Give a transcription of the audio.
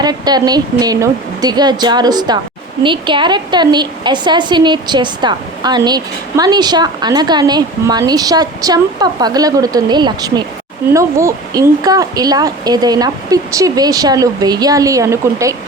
క్యారెక్టర్ని నేను దిగజారుస్తా, నీ క్యారెక్టర్ని అసాసినేట్ చేస్తా అని మనీషా అనగానే మనీషా చెంప పగలగొడుతుంది లక్ష్మి. నువ్వు ఇంకా ఇలా ఏదైనా పిచ్చి వేషాలు వెయ్యాలి అనుకుంటే.